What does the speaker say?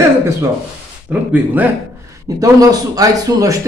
Beleza, pessoal? Tranquilo, né? Então, nosso Aitsu nós